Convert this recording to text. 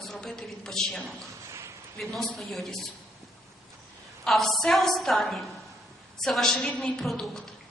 Зробити відпочинок відносно йодісу. А все останнє – це ваш рідний продукт.